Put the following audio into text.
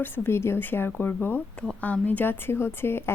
Video share করব। তো আমি যাচ্ছি হচ্ছে।